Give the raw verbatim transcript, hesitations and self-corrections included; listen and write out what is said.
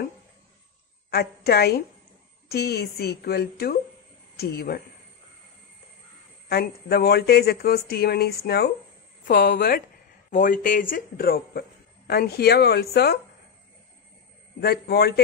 At time t is equal to T one, and the voltage across T one is now forward voltage drop. And here also the voltage.